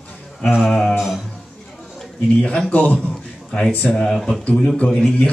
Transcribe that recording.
Iniyakan ko, kahit sa pagtulog ko, iniiyak.